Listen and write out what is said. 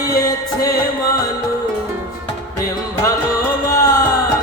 দিয়েছে মানুষ প্রেম ভালোবাসা।